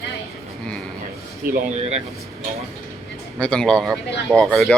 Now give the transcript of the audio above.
อืม พี่ลองเลยก็ได้ครับ ลองว่า ไม่ต้องลองครับ บอกเลยเดี๋ยว